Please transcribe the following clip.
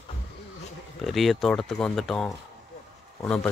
பெரிய தோட்டத்துக்கு வந்துட்டோம். ஒன்றும்.